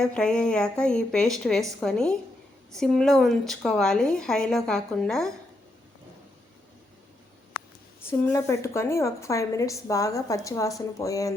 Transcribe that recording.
Fry అయ్యాక ఈ paste వేసుకొని సిమ్లో ఉంచుకోవాలి, హైలో కాకుండా. సిమ్లో పెట్టుకొని ఒక 5 మినిట్స్ బాగా పచ్చివాసన పోయేంత.